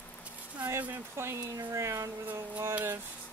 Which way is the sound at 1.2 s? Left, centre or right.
Right.